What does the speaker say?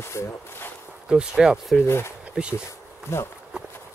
Straight up. Go straight up through the bushes. No.